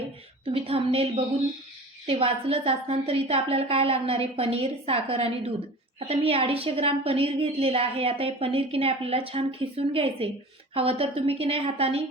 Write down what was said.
तुम्ही थंबनेल बघून ते वाचलंच असणार. तर इथं आपल्याला काय लागणार आहे? पनीर, साखर आणि दूध. आता मी 250 ग्राम पनीर घेतलेलं आहे. आता हे पनीर की नाही आपल्याला छान खिसून घ्यायचे. हवं तर तुम्ही की नाही हाताने.